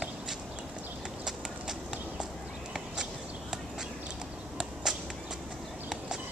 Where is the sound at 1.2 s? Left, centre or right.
Centre.